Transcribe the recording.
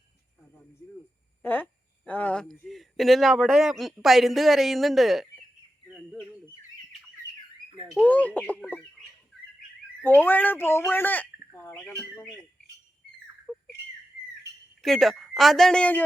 ഏ ആ, പിന്നെ അവിടെ പരുന്ത് കരയുന്നുണ്ട്. പോവേണ് പോവേണ് കേട്ടോ. അതാണ് ഞാൻ.